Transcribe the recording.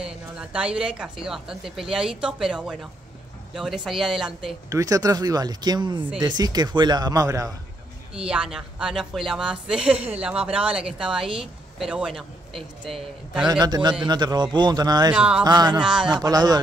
En una tiebreak, así que bastante peleaditos, pero bueno, logré salir adelante. Tuviste a tres rivales. ¿Quién decís que fue la más brava? Y Ana. Ana fue la más brava, la que estaba ahí, pero bueno. No te robó puntos, nada de eso. No, para nada. No, por las dudas.